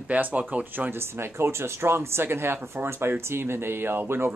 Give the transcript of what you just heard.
Basketball coach joins us tonight. Coach, a strong second half performance by your team in a win over